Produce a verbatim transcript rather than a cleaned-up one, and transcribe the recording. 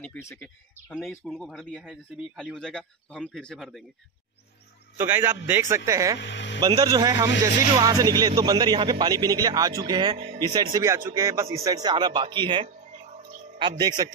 P सके। हमने इस कुंड को भर दिया है, जैसे भी खाली हो जाएगा तो हम फिर से भर देंगे। तो गाइज आप देख सकते हैं बंदर जो है, हम जैसे ही वहां से निकले तो बंदर यहाँ पे पानी पीने के लिए आ चुके हैं। इस साइड से भी आ चुके हैं, बस इस साइड से आना बाकी है। आप देख सकते।